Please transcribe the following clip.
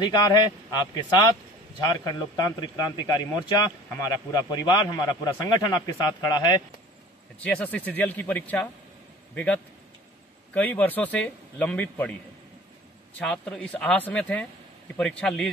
अधिकार है। आपके साथ झारखंड लोकतांत्रिक क्रांतिकारी मोर्चा, हमारा पूरा परिवार, हमारा पूरा संगठन आपके साथ खड़ा है। जेएसएससी सीजीएल की परीक्षा विगत कई वर्षों से लंबित पड़ी है। छात्र इस आस में थे कि परीक्षा ली।